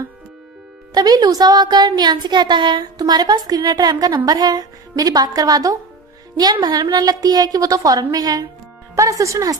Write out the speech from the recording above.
तभी लूसाओ आकर नियान से कहता है, तुम्हारे पास स्क्रीन राइटर M का नंबर है, मेरी बात करवा दो। नियान बहाना बनाने लगती है कि वो तो फॉरेन में है, पर असिस्टेंट।